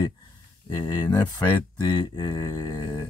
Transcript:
In effetti.